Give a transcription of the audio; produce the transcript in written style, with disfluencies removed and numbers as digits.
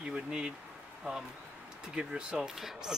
You would need to give yourself a